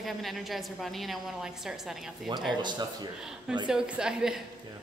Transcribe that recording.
I'm an Energizer Bunny and I want to like start setting up the entire Want all the stuff here. I'm so excited. Yeah.